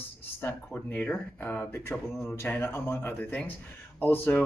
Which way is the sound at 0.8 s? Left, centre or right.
Left.